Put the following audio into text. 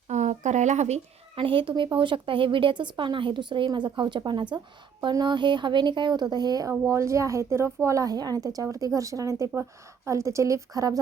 करायला हवी. आणि हे तुम्ही पाहू शकता, हे विड्याचंच पान आहे, दुसरंही माझं खाऊच्या पानाचं. पण हे हवेने काय होत होतं, हे वॉल जे आहे ते रफ वॉल आहे आणि त्याच्यावरती घर्षणाने ते त्याचे लीफ खराब.